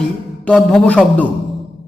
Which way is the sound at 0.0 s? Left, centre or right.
Centre.